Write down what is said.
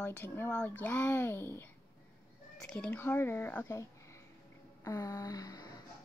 Take me a while. Yay! It's getting harder. Okay.